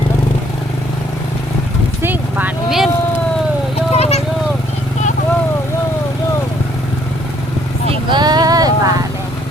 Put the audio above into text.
ซิ่งบาดนี้วิน โยโย โยโยโย ซิ่งเอ้ยบาดเลย